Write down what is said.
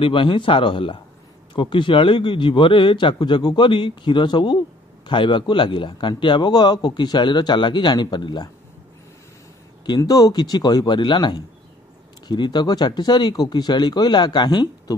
କରିବା ହିଁ ସାର ହେଲା। କୋକିଶିଆଳି ଜିଭରେ ଚାକୁ ଚାକୁ କରି କ୍ଷୀର ସବୁ ଖାଇବାକୁ ଲାଗିଲା। କାଣ୍ଟିଆ ବଗ କୋକିଶିଆଳିର ଚାଲାକି ଜାଣିପାରିଲା, କିନ୍ତୁ କିଛି କହିପାରିଲା ନାହିଁ। କ୍ଷୀରିତକ ଚାଟିସାରି କୋକିଶିଆଳି କହିଲା, କାହିଁ?